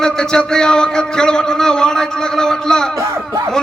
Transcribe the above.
त्याच्यातही आवाक्यात खेळ वाटना, वाढायच लागला वाटला. म्हणून.